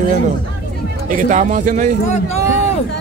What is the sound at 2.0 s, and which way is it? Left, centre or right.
Speech, left.